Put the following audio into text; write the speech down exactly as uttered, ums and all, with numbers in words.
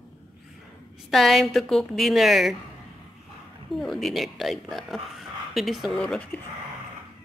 It's time to cook dinner. No, dinner time na. Bilis ng oras.